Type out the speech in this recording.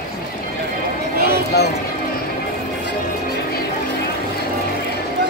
Tlâo.